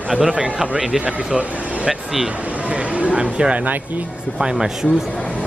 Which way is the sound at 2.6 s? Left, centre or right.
Right.